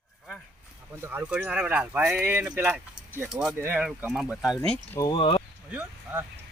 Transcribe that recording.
આપણને તો સારું કર્યું. હારા બધા હાલભાઈ ને પેલા ચેકવા બે કમા બતાવ્યું નહીં. ઓહો. હા.